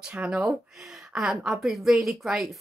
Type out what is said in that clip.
channel. I'd be really grateful.